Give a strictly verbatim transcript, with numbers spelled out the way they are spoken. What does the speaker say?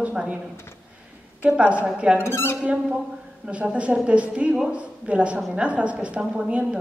Marinos. ¿Qué pasa? Que al mismo tiempo nos hace ser testigos de las amenazas que están poniendo.